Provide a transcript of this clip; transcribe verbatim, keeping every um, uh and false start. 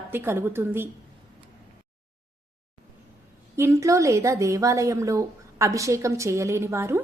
కలుగుతుంది. ఇంట్లో లేదా దేవాలయంలో అభిషేకం చేయలేని వారు.